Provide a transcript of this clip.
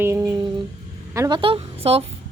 Ano ba to? Soft.